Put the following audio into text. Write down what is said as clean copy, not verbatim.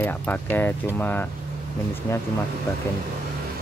Layak pakai, cuma minusnya cuma di bagian.